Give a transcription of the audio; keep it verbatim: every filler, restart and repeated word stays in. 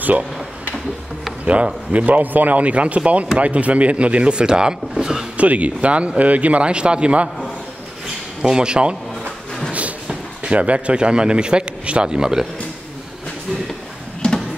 So. Ja, wir brauchen vorne auch nicht ranzubauen. Reicht uns, wenn wir hinten nur den Luftfilter haben. So, Digi, dann äh, gehen wir rein, start hier mal. Wollen wir mal schauen. Ja, Werkzeug einmal nehme ich weg. Start hier mal bitte.